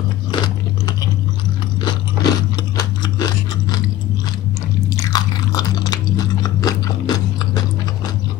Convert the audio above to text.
(no speech)